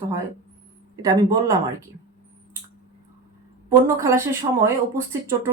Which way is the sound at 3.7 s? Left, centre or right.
Centre.